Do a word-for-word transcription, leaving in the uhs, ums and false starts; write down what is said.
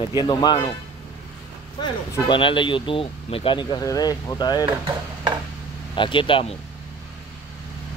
Metiendo mano. Su canal de YouTube, Mecánica R D, J L. Aquí estamos.